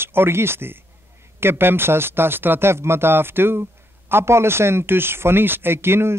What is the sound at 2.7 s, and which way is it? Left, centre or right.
Speech, right.